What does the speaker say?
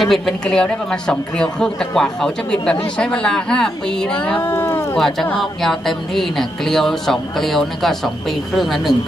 จะบิดเป็นเกลียวได้ประมาณ2เกลียวครึ่งแต่กว่าเขาจะบิดแบบนี้ใช้เวลา5 ปีนะครับ กว่าจะงอกยาวเต็มที่เนี่ยเกลียว2เกลียวนั่นก็2 ปีครึ่งนะ1